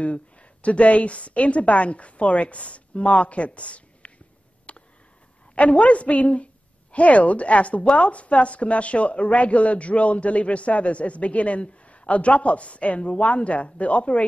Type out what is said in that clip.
Today's interbank forex market. And what has been hailed as the world's first commercial regular drone delivery service is beginning drop-offs in Rwanda. The operator